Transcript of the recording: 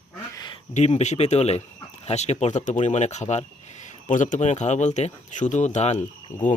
ডিম বেশি পেতে হলে হাঁসকে পর্যাপ্ত পরিমাণে খাবার বলতে শুধু ধান, গম।